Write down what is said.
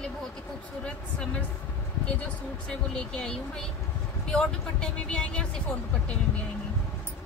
बहुत ही खूबसूरत समर के जो सूट्स है वो लेके आई हूँ भाई। प्योर दुपट्टे में भी आएंगे और सिफोन दुपट्टे में भी आएंगे।